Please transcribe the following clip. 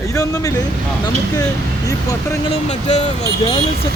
ഇതൊന്നുമില്ല. നമുക്ക് ഈ പത്രങ്ങളും മറ്റ് ജേർണൽസ്.